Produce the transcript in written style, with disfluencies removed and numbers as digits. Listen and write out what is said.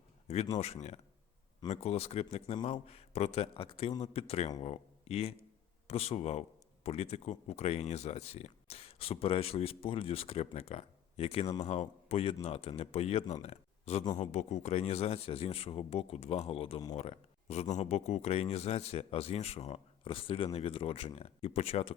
Відношення Микола Скрипник не мав, проте активно підтримував і просував політику українізації. Суперечливість поглядів Скрипника, який намагав поєднати непоєднане, з одного боку українізація, з іншого боку два голодомори. З одного боку українізація, а з іншого розстріляне відродження і початок.